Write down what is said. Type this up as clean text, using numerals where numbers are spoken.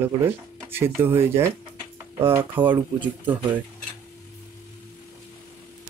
করে সেদ্ধ হয়ে যায়, খাওয়ার উপযুক্ত হয়।